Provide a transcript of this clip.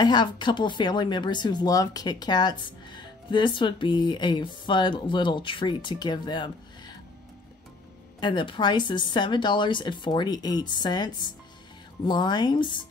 I have a couple of family members who love KitKats. This would be a fun little treat to give them. And the price is $7.48. Limes.